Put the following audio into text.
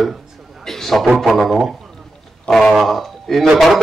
Support பண்ணணும். இந்த படத்தை.